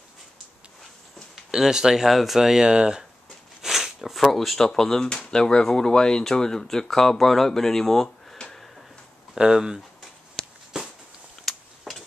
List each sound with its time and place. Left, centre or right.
1.3 s speech: centre
3.6 s a sound: centre
4.6 s speech: centre
9.3 s speech: centre
10.7 s a sound: centre
11.4 s tick-tock: centre